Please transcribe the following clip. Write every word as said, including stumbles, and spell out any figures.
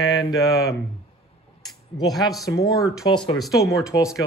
And um, we'll have some more twelve scale. There's still more twelve scale.